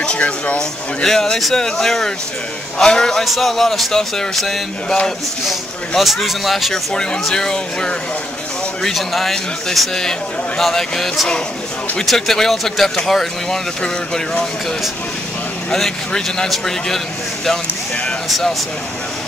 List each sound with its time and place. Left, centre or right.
0.0 s speech: left
1.0 s speech: centre
5.5 s speech: centre
6.7 s speech: centre
8.8 s speech: centre
12.1 s speech: centre
15.7 s speech: centre